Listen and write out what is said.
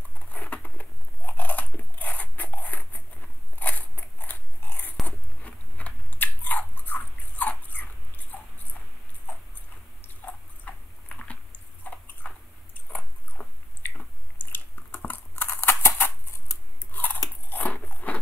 (no speech)